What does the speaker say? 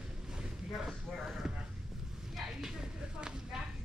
You gotta swear I got a Yeah, you took to the fucking vacuum.